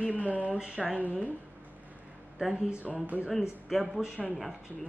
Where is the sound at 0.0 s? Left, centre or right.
Left.